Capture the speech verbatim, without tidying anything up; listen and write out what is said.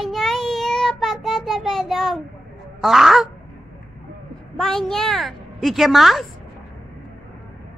Bañar y ir paquete perdón. ¿Ah? Bañar. ¿Y qué más?